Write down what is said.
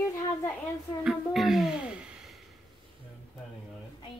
You'd have the answer in the morning. Yeah, I'm planning on it.